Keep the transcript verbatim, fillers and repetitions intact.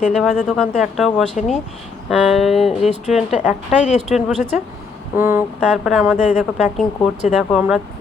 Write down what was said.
তেলে ভাজা দোকান তো একটাও বসেনি, রেস্টুরেন্টে একটাই রেস্টুরেন্ট বসেছে। তারপরে আমাদের দেখো প্যাকিং করছে, দেখো আমরা।